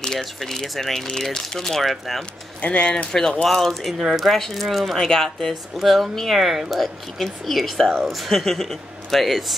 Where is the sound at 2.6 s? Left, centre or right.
Left.